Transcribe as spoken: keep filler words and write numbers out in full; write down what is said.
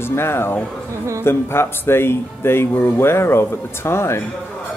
Now mm-hmm. than perhaps they, they were aware of at the time.